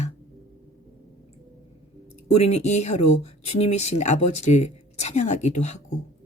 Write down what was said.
우리는 이 혀로 주님이신 아버지를 찬양하기도 하고.